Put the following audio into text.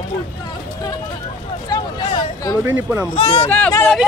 Olobi nini mpo na embouteillage? Nalobi.